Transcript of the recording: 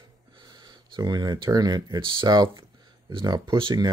So when I turn it, it's south is now pushing that.